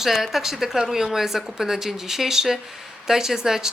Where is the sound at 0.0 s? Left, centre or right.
Centre.